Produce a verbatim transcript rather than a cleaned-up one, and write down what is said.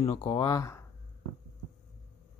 Nó có.